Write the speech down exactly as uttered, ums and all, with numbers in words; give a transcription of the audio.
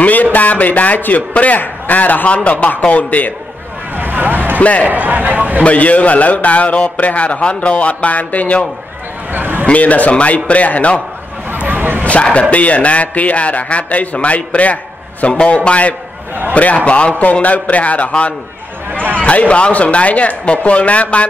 មាតាបិតាជាព្រះអរហន្តរបស់កូនទៀតណែ។ បើយើងឥឡូវដើររកព្រះអរហន្តរកអត់បានទេញោម មានតែសម័យព្រះឯណោះ សកតិអនាគីអរហន្តអី សម័យព្រះសម្បូរបែប ព្រះព្រះអង្គគង់នៅព្រះអរហន្តហើយ។ ព្រះអង្គសម្ដែង បុគ្គលណាបាន